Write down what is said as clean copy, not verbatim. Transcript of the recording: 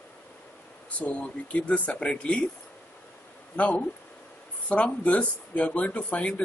So we keep this separately. Now from this we are going to find